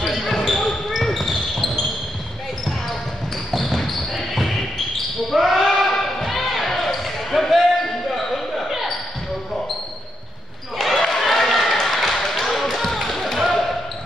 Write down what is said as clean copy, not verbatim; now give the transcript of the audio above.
Jump in! Under, under.